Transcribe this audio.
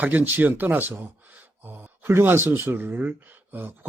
학연 지연 떠나서 훌륭한 선수를.